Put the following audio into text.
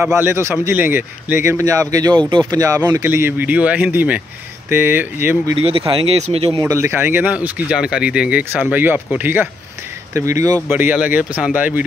वाले तो समझ ही लेंगे, लेकिन पंजाब के जो आउट ऑफ पंजाब है उनके लिए ये वीडियो है हिंदी में। तो ये वीडियो दिखाएंगे, इसमें जो मॉडल दिखाएंगे ना उसकी जानकारी देंगे किसान भाइयों आपको, ठीक है। तो वीडियो बढ़िया लगे, पसंद आए वीडियो।